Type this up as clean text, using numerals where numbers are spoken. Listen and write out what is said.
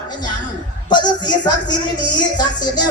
เป็นหยัง พระฤาษีศักดิ์สิทธิ์อีหลี ศักดิ์สิทธิ์แนว